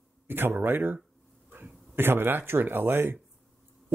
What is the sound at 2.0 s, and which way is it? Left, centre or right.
Speech, right.